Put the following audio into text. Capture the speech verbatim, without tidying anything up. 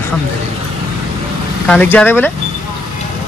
अल्हम्दुलिल्लाह। कहाँ लेके जा रहे बोले?